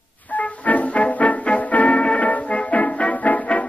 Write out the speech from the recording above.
(no speech)